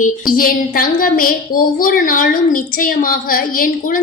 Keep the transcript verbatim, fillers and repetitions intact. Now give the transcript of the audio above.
என் தங்கமே, ஒவ்வொரு நாளும் நிச்சயமாக என் குழந்தை.